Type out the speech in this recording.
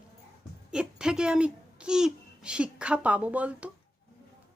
এর থেকে আমি কি শিক্ষা পাবো বলতো?